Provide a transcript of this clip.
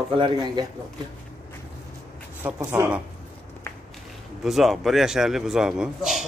Orqalariga gap yo'q. Soppa sog'lom. Buzoq, 1 yasharli buzoq bu.